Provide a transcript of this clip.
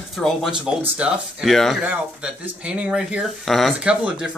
Through a whole bunch of old stuff, and I figured out that this painting right here has a couple of different.